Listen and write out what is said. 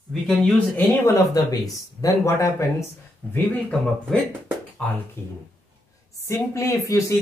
We can use any one of the base. Then what happens? We will come up with alkene. Simply if you see